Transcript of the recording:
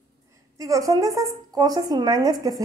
Digo, son de esas cosas y mañas que se